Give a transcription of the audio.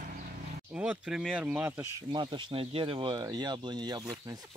Вот пример маточное дерево яблони, яблочной.